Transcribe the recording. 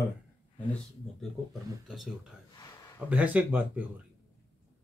मैंने इस मुद्दे को प्रमुखता से उठाया। अब बहस एक बात पे हो रही।